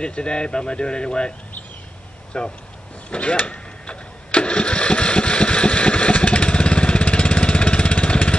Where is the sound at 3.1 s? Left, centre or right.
Left.